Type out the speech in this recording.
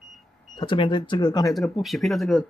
它这边这个刚才这个不匹配的这个。